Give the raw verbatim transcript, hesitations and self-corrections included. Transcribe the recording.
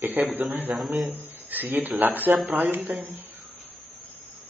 ඒකයි බුදුන් වහන්සේ ධර්මයේ සියයට ලක්ෂයක් ප්‍රායෝගිකයිනේ.